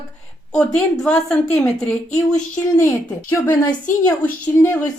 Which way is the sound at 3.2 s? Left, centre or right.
Left.